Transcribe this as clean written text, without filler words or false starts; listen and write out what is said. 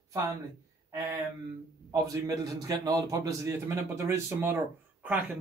Family. Obviously Midleton's getting all the publicity at the minute, but there is some other cracking